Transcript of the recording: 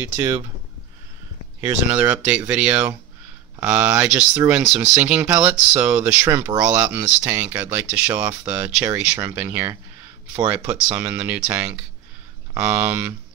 YouTube. Here's another update video. I just threw in some sinking pellets, so the shrimp are all out in this tank. I'd like to show off the cherry shrimp in here before I put some in the new tank.